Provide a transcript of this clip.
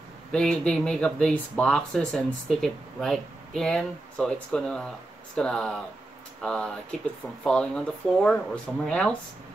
They make up these boxes and stick it right in, so it's gonna keep it from falling on the floor or somewhere else.